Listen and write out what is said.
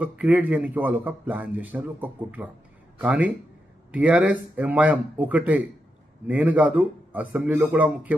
Create చేయడానికి వాళ్ళు ఒక ప్లాన్ చేసినారు, ఒక కుట్ర. కానీ టీఆర్ఎస్ ఎంఐఎం ఒకటే, నేను కాదు అసెంబ్లీలో కూడా.